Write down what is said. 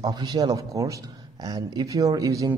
Official, of course. And if you are using